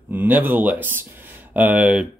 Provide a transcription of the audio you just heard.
Nevertheless,